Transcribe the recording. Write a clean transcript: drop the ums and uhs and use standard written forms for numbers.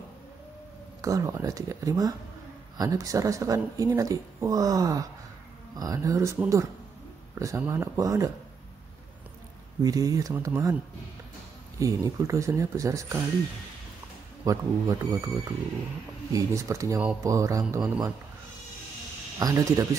Kalau Anda tidak terima, Anda bisa rasakan ini nanti. Wah, Anda harus mundur bersama anak buah Anda. Widih teman-teman, ini bulldozernya besar sekali. Waduh, waduh, waduh, waduh. Ini sepertinya mau perang teman-teman. Anda tidak bisa.